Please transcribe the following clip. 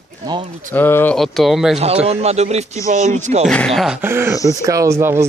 No, Lucka. O tom, jak jsme to... Ale on má dobrý vtip, ale Lucka ho zná. Lucka ho zná moc.